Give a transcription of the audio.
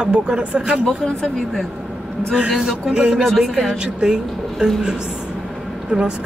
Acabou com a nossa vida. Acabou com a nossa vida. Desorganizou completamente a nossa viagem. E ainda bem que a gente tem anjos do nosso